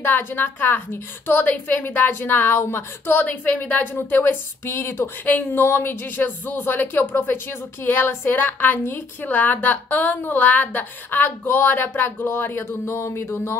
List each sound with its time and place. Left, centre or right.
0.0 s speech: left
9.2 s speech: left